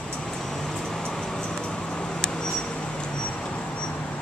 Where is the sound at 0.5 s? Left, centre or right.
Centre.